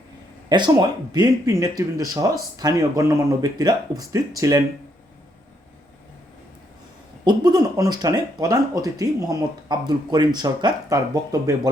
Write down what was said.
এ সময় বিএনপি নেতৃবৃন্দ সহ স্থানীয় গণ্যমান্য ব্যক্তিরা উপস্থিত ছিলেন। উদ্বোধন অনুষ্ঠানে প্রধান অতিথি মোহাম্মদ আব্দুল করিম সরকার তার বক্তব্যে বলেন।